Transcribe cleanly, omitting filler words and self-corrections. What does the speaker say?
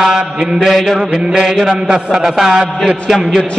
विन्देयुर्विन्देयुरन्तः सदसाद्युच्यं।